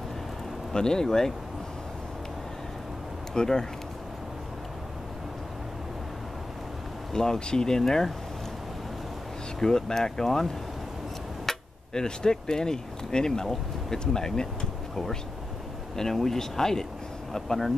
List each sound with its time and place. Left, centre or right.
0.7 s speech: centre
3.3 s speech: centre
7.1 s speech: centre
9.6 s speech: centre